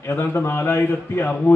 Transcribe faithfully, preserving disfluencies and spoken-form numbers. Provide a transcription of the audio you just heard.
ഏതാണ്ട് നാലായിരത്തി അറുന്നൂറ്റി.